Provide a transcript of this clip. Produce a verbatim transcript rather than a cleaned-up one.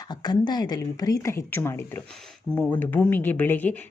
ಆ ಕಂದಾಯದಲ್ಲಿ ವಿಪರೀತ ಹೆಚ್ಚು ಮಾಡಿದರು. ಒಂದು ಭೂಮಿಗೆ, ಬೆಳೆಗೆ.